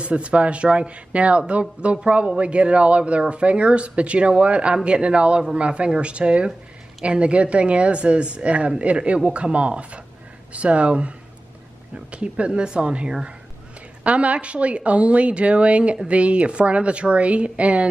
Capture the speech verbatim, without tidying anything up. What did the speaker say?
That's fast drying. Now, they'll, they'll probably get it all over their fingers, but you know what? I'm getting it all over my fingers too. And the good thing is, is um, it, it will come off. So, I'm gonna keep putting this on here. I'm actually only doing the front of the tree, and